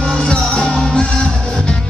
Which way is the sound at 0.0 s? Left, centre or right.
Left.